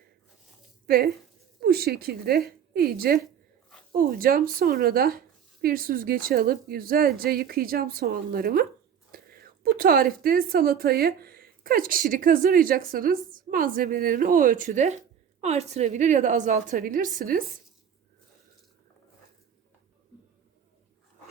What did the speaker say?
Ve bu şekilde iyice ovacağım. Sonra da bir süzgece alıp güzelce yıkayacağım soğanlarımı. Bu tarifte salatayı kaç kişilik hazırlayacaksanız malzemelerini o ölçüde artırabilir ya da azaltabilirsiniz.